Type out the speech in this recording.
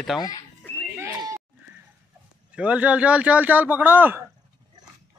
देता हूँ। चल चल चल चल चल पकड़ो।